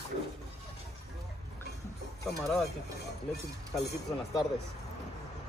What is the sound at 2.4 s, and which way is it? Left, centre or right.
Speech, centre.